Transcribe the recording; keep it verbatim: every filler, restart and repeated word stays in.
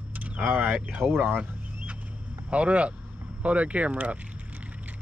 All right, hold on. Hold her up. Hold that camera up.